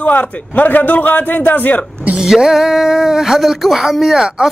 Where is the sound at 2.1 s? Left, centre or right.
Centre.